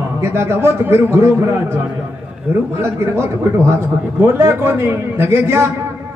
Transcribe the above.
के दादा वो तो गुरु महाराज जाणे। गुरु महाराज के वो तो बेटो हाच को बोले कोनी। लगे क्या?